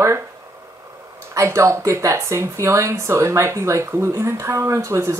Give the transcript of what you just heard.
I don't get that same feeling, so it might be like gluten intolerance, which is